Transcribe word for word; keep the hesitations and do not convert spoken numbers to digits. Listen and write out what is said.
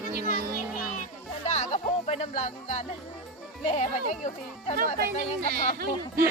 ยัง ด่าก็พูดไปน้ำลังกัน แม่มันยังอยู่ที่เจ้าหน่อยไปยังกับเขา อยู่